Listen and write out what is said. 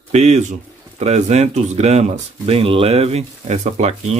Peso 300 gramas, bem leve essa plaquinha.